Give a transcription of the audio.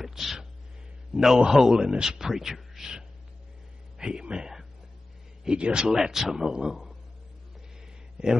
No holiness preachers. Amen. He just lets them alone. And